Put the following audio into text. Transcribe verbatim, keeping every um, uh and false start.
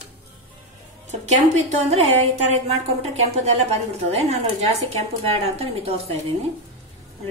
ಸ್ವಲ್ಪ ಕೆಂಪು ಇತ್ತು ಅಂದರೆ ಈ ಥರ ಇದು ಮಾಡ್ಕೊಂಡ್ಬಿಟ್ರೆ ಕೆಂಪದೆಲ್ಲ ಬಂದ್ಬಿಡ್ತದೆ. ನಾನು ಜಾಸ್ತಿ ಕೆಂಪು ಬೇಡ ಅಂತ ನಿಮಗೆ ತೋರಿಸ್ತಾ ಇದ್ದೀನಿ.